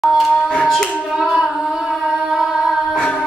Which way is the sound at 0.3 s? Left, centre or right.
Left.